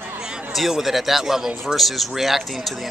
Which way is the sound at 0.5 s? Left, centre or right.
Centre.